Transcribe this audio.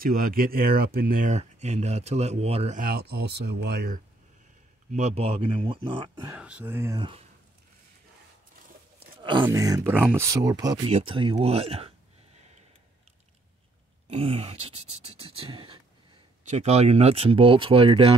To get air up in there and to let water out also while you're mud bogging and whatnot. So yeah. Oh man, but I'm a sore puppy, I'll tell you what. Check all your nuts and bolts while you're down